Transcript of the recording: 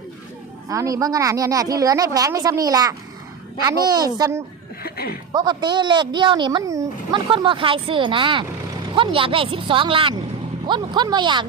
เอานี่เบิ่งขนาดเนี่ยที่เหลือในแผงไม่ซ้ำนี่แหละ อันนี้สันปกติเลขเดียวนี่มันคนบ่ขายซื้อนะ คนอยากได้12 ล้าน คนบ่อยาก